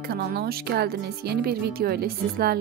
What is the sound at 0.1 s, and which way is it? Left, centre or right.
Speech, right.